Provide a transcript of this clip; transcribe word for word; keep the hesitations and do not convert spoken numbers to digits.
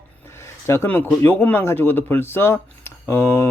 자, 그러면 그 요것만 가지고도 벌써 어.